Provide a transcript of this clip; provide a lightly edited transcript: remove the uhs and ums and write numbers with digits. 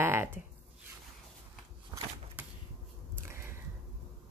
Red.